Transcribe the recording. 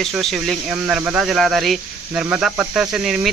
शिवलिंग एवं नर्मदा जलाधारी नर्मदा पत्थर से निर्मित।